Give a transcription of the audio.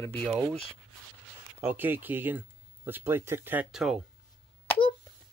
Going to be O's. Okay, Keegan, let's play tic-tac-toe. Whoop.